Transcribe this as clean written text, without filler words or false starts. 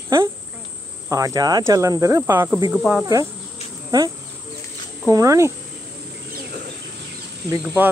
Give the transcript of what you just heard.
हैं? आ जा, चल अंदर, park, big park है। हैं? घूमना नहीं? Big park.